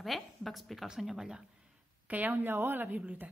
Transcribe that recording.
Saber, va explicar el senyor Avellà, que hi ha un lleó a la biblioteca.